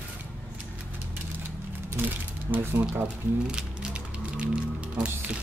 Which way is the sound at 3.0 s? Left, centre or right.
Centre.